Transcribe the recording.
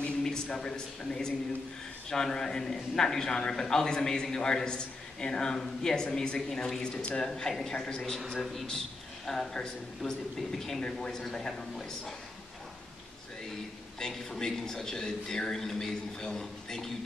Me discover this amazing new genre, and not new genre, but all these amazing new artists. And yes, the music, you know, we used it to heighten the characterizations of each person. It became their voice. Everybody had their own voice. Say thank you for making such a daring and amazing film. Thank you.